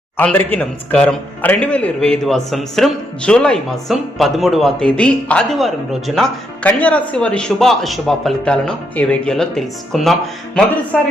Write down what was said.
అందరికీ నమస్కారం. 2025వ సంవత్సరం జూలై మాసం 13వ తేదీ ఆదివారం రోజున కన్యరాశి వారి శుభ అశుభ ఫలితాలను ఈ వీడియోలో తెలుసుకుందాం. మొదటిసారి.